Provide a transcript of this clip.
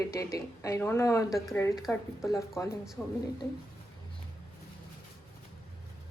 Irritating. I don't know, the credit card people are calling so many times.